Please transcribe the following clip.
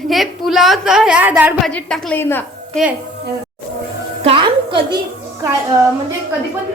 हे पुलावचं ह्या डाळ भाजीत टाकलंय ना. हे काम कधी काय म्हणजे कधी पण.